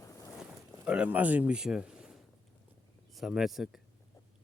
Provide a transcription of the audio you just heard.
Ale marzy mi się samecek.